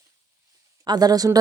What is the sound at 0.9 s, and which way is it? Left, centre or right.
Speech, right.